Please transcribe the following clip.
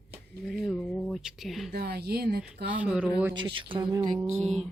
Брелочки. Да, є нитками, Сорочечками, брелочки такі.